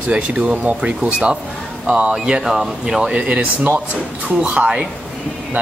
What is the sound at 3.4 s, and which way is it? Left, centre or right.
Speech, right.